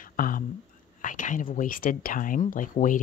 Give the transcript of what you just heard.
I kind of wasted time, like waiting.